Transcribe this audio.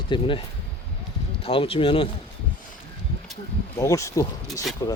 때문에 다음 주면은 먹을 수도 있을 것 같아요.